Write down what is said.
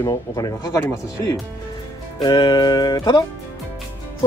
のお金がかかりますし、ただそ